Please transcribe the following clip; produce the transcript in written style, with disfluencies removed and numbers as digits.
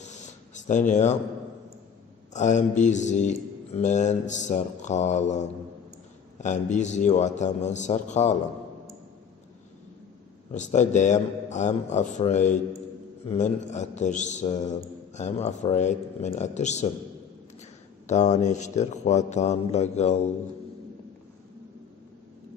ڕستەی نوێ: I am busy، من سەرقاڵم. I am busy واتە من سەرقاڵم. ڕستەی دەیەم: I'm afraid، من ئەترسم. I'm afraid، من ئەترسم. تاوانێکی تر، خواتان لەگەڵ.